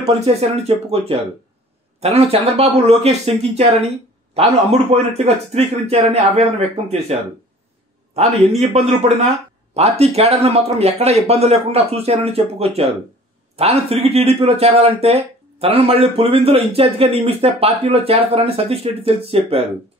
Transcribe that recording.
పనిచేశారని చెప్పుకొచ్చారు. తనను చంద్రబాబు, లోకేష్ శంకించారని, తాను అమ్ముడుపోయినట్లుగా చిత్రీకరించారని ఆవేదన వ్యక్తం చేశారు. తాను ఎన్ని ఇబ్బందులు పడినా పార్టీ కేడర్ను మాత్రం ఎక్కడా ఇబ్బంది లేకుండా చూశానని చెప్పుకొచ్చారు. తాను తిరిగి టీడీపీలో చేరాలంటే తనను మళ్లీ పులివెందుల ఇన్ఛార్జిగా నియమిస్తే పార్టీలో చేరతారని సతీష్ రెడ్డి తెలిసి చెప్పారు.